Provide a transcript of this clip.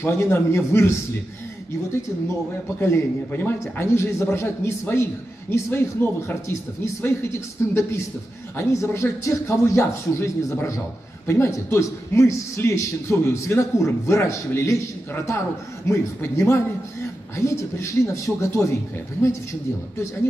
Они на мне выросли. И вот эти новое поколение, понимаете, они же изображают не своих новых артистов, не своих этих стендапистов. Они изображают тех, кого я всю жизнь изображал. Понимаете? То есть мы с Лещенко, с Винокуром выращивали Лещенко, Ротару, мы их поднимали, а эти пришли на все готовенькое. Понимаете, в чем дело? То есть они